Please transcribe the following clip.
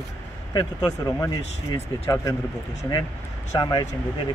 pentru toți românii și în special pentru botoșeneni. Și am aici în vedere.